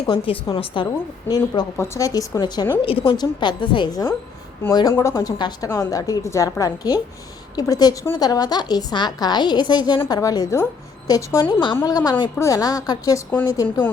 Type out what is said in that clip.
కొని తీసుకొని వస్తారు. నేను ఇప్పుడు ఒక పుచ్చకాయ తీసుకొని వచ్చాను. ఇది కొంచెం పెద్ద సైజు, మోయడం కూడా కొంచెం కష్టంగా ఉంది అటు ఇటు జరపడానికి. ఇప్పుడు తెచ్చుకున్న తర్వాత ఈ కాయ ఏ సైజు అయినా పర్వాలేదు, తెచ్చుకొని మామూలుగా మనం ఎప్పుడు ఎలా కట్ చేసుకొని తింటూ.